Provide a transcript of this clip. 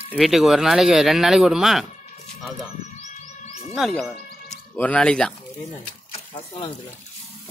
வீட்டுக்கு ஒரு நாளைக்கு 2 நாளைக்கு ஓடுமா? அதுதான். என்ன நாளைக்கு? ஒரு நாளைக்கு தான். ஒரே நாள். பசங்களாம்.